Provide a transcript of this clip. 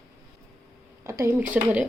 आता हे मिक्सरमध्ये.